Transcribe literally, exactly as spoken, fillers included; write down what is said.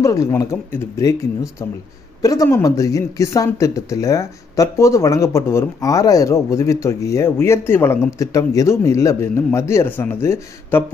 நண்பர்களுக்கு வணக்கம். இது பிரேக்கிங் நியூஸ் தமிழ். பிரதம மந்திரியின் கிசான் திட்டத்தில் தற்போது வழங்கப்பட்டு வரும் ஆறாயிரம் ரூபாய் உதவித்தொகையை உயர்த்தி வழங்கும் திட்டம் எதுவும் இல்லை அப்படின்னு மத்திய அரசானது தற்போது.